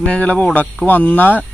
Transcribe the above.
ചിലപ്പോൾ ഉടക്ക് വന്നാൽ.